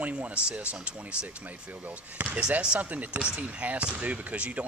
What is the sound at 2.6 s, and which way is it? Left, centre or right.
Speech, centre.